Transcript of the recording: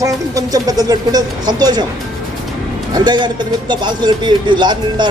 కొంచెం పెద్దది పెట్టుకుంటే సంతోషం, అంతేగాని పెద్ద పెద్ద బాక్సులు కట్టి లారీ నిండా.